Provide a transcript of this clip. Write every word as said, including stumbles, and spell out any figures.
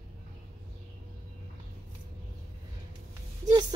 Just